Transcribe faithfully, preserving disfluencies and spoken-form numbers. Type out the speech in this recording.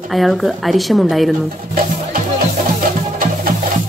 അയാൾക്ക് അരിശമുണ്ടായിരുന്നു.